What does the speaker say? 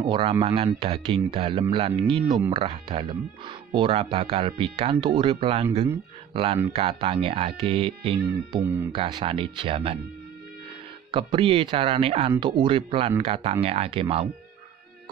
Ora mangan daging dalem lan nginum rah dalem, ora bakal pikantuk urip langgeng lan katangekake ing pungkasane jaman. Kepriye carane antuk urip lan katangekake mau?